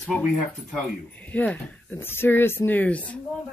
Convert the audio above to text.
What we have to tell you. Yeah, it's serious news.